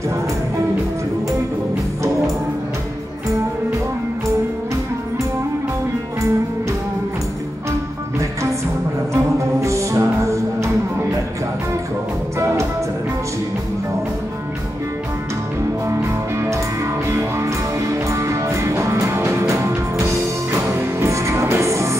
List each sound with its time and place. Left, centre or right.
9.1 s music: right
12.4 s music: right
15.9 s music: right